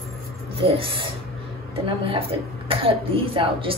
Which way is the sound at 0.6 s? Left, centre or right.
Centre.